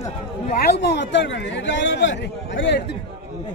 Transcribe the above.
నువ్వు ఆగు, వస్తాడు కానీ. అరే.